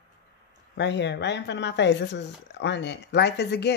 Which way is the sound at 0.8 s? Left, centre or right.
Left.